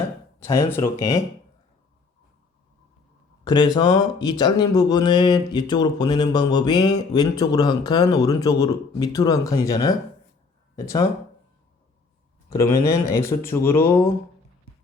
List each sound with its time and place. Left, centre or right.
0.3 s speech: centre
3.4 s speech: centre
12.5 s speech: centre